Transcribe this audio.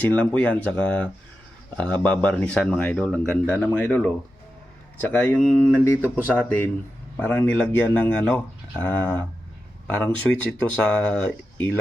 Lang po yan, tsaka babarnisan mga idol. Ang ganda na mga idol, oh. Tsaka yung nandito po sa atin, parang nilagyan ng ano, parang switch ito sa ilaw.